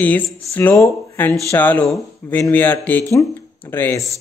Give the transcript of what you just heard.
Is slow and shallow when we are taking rest.